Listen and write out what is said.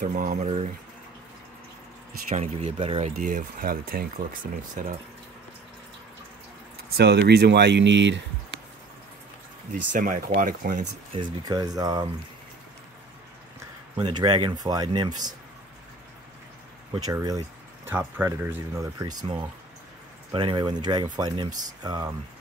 Thermometer. Just trying to give you a better idea of how the tank looks when it's set up. So the reason why you need these semi-aquatic plants is because when the dragonfly nymphs, which are really top predators, even though they're pretty small, but anyway, when the dragonfly nymphs